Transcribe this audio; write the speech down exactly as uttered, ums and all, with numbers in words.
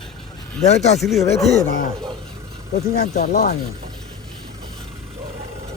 เดี๋ยวเจ้าสิเหลือไว้ที่นะ ตัวที่งานจอดล่อนี่